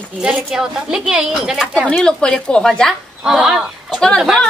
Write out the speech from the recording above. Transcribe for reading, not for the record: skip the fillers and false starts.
जा लेके आओ त। लेके आई। जा लेके आओ। तोहनी लोग पहिले कह जा। हां, ओकर बाद।